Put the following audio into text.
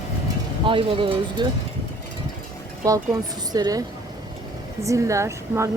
Ayvalık'a özgü balkon süsleri, ziller, magnet.